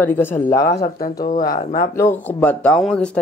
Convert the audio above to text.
तरीके से लगा सकते हैं। तो यार मैं आप लोगों को बताऊंगा किस।